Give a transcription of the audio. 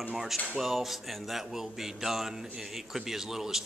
On March 12th, and that will be done. It could be as little as